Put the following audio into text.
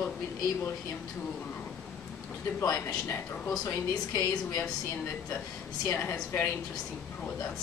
Will enable him to deploy mesh network. Also in this case, we have seen that Ciena has very interesting products.